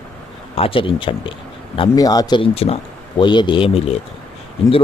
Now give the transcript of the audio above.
ఆచరించండి. నమ్మి ఆచరించిన పోయేది ఏమీ లేదు. ఇందులో.